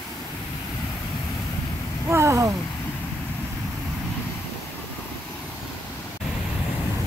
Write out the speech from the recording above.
Whoa.